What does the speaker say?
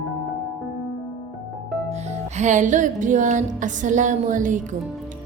Hello everyone, আসসালামু আলাইকুম।